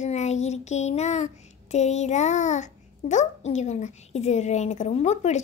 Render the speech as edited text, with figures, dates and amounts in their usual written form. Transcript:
நான் இருக்கேன்னா தெரியுதா? இதோ இங்கே பாருங்க, இது எனக்கு ரொம்ப பிடிச்ச.